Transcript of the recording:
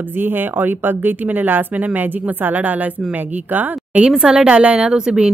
सब्जी है और ये पक गई थी। मैंने लास्ट में ना मैजिक मसाला डाला इसमें, मैगी का मैगी मसाला डाला है ना, तो उसे।